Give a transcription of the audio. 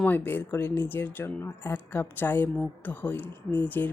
সময় বের করি নিজের জন্য, এক কাপ চায়ে মুগ্ধ হই নিজের।